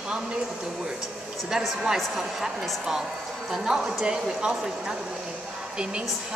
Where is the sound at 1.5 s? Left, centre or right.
Centre.